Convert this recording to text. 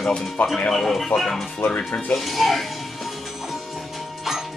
Up in the fucking air like a little fucking fluttery princess.